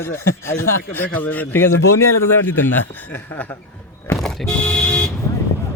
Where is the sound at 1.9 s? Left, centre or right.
Left.